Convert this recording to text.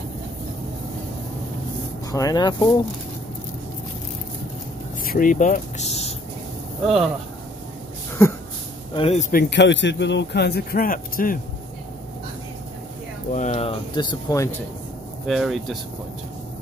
Pineapple, $3. Oh, and it's been coated with all kinds of crap too. Wow, disappointing. Very disappointing.